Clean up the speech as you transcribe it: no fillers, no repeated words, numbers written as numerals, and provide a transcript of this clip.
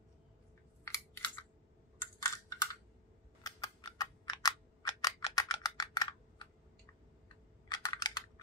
(no speech)